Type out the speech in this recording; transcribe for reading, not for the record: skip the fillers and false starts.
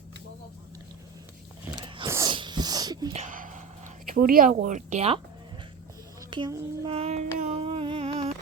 조리하고 올게요.